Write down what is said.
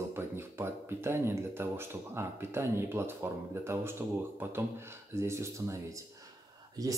Под них под питание для того, чтобы... питание и платформу, для того, чтобы их потом здесь установить. Есть.